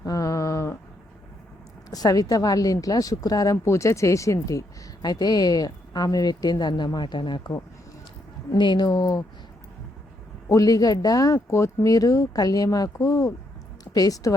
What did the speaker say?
సవిత వాళ్ళ ఇంట్లో శుక్రవారం పూజ చేసింది. అయితే ఆమె పెట్టింది అన్నమాట నాకు. నేను ఉల్లిగడ్డ, కొత్తిమీర, కళ్యమాకు పేస్ట్.